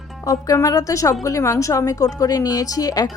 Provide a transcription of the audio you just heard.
Of ক্যামেরাতে সবগুলি মাংস আমি কোট করে নিয়েছি।